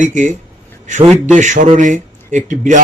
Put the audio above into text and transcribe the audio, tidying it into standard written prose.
তারিখে শহীদদের স্মরণে একটি বিরাট।